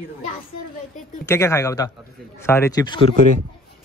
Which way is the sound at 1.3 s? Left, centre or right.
Centre.